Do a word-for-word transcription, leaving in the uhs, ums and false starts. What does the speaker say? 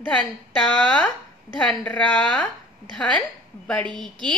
धन ता धन रा धन बड़ी की।